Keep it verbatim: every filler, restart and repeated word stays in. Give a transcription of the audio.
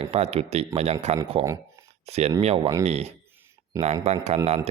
งผ้าจุติมายังครรภ์ของเสียนเมี่ยวหวังหนี นางตั้งครรภ์นาน